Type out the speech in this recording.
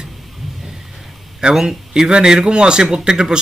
এবং ইভেন এরকমও আছে প্রত্যেকটা।